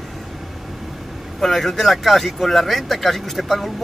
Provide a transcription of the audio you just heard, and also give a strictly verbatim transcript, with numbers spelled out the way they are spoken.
Con la acción de la casa y con la renta, casi que usted paga un